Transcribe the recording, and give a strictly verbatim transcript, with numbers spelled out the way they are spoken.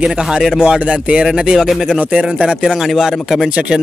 කියන එක හරියටම ඔයාලට දැන් තේරෙන්නේ නැති. ඒ වගේම මේක නොතේරෙන තැනක් තියෙනවා නම් අනිවාර්යයෙන්ම කමෙන්ට් සෙක්ෂන්.